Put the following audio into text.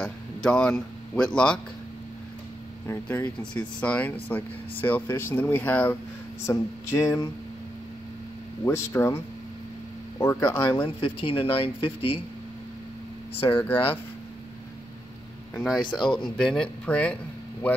Don Whitlock. Right there, you can see the sign. It's like sailfish. And then we have some Jim Wistrom, Orca Island, 15 to 950 serigraph. A nice Elton Bennett print.